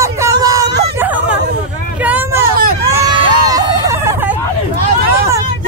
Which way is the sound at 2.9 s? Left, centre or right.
Centre.